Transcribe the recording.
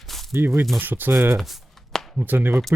І видно, що це, ну, це не.